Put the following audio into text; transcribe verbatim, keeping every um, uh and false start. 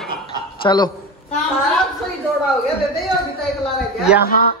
चलो। सारा सही जोड़ा हो गया बेबे, अभी तो एकला रह गया। यहाँ।